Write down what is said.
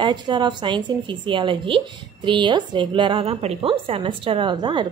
Bachelor of Science in Physiology 3 years ரெகுலராக தான் படிப்போம், செமஸ்டராக தான் இருக்கும்.